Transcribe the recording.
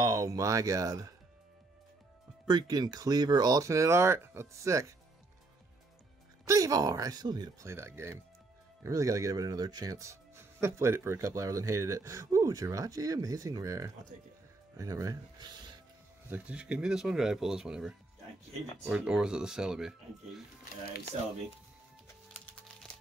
Oh my god. A freaking Kleavor alternate art? That's sick. Kleavor! I still need to play that game. I really gotta give it another chance. I played it for a couple hours and hated it. Ooh, Jirachi, amazing rare. I'll take it. I know, right? I was like, did you give me this one or did I pull this one ever? I gave it to you. Or was it the Celebi? I gave it. Celebi.